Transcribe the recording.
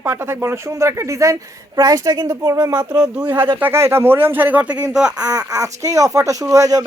পাটা থাকবে অনেক সুন্দর একটা ডিজাইন। প্রাইসটা কিন্তু পড়বে মাত্র 2000 টাকা। এটা মরিয়ম শাড়ি ঘর থেকে কিন্তু আজকেই অফারটা শুরু হয়ে যাবে।